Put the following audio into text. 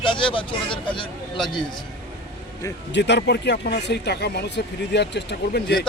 কাজে বা চোরেদের কাজে লাগিয়েছে। জেতার পর কি আপনারা সেই টাকা মানুষের ফিরিয়ে দেওয়ার চেষ্টা করবেন যে?